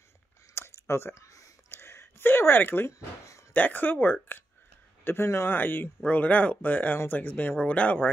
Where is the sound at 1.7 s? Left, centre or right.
Left.